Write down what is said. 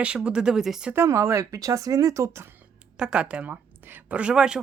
Я ще буду дивитись цю тему, але під час війни тут така тема. Проживаючи.